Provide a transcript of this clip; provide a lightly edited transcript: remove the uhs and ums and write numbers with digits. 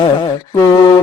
Go.